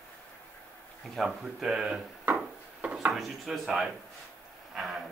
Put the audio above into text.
You can put the squeegee to the side and